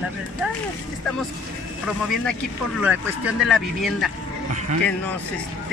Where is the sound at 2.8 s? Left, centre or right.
Centre.